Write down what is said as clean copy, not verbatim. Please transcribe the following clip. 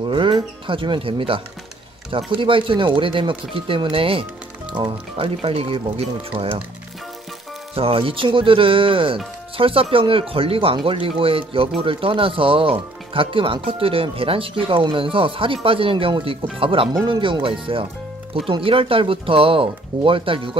물을 타주면 됩니다. 자, 푸디바이트는 오래되면 굳기 때문에 빨리빨리 먹이는 게 좋아요. 자, 이 친구들은 설사병을 걸리고 안 걸리고의 여부를 떠나서 가끔 암컷들은 배란 시기가 오면서 살이 빠지는 경우도 있고 밥을 안 먹는 경우가 있어요. 보통 1월달부터 5월달, 6월